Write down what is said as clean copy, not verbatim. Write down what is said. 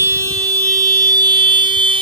(no speech)